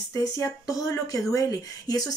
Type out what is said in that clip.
Anestesia todo lo que duele y eso.